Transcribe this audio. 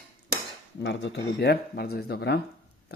Bardzo to lubię, bardzo jest dobra.